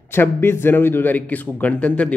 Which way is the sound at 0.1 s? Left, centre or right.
Left.